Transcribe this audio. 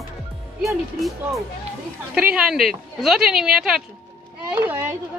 Hiyo ni 3 so. 300. Zote ni 300. Eh, hiyo hizo.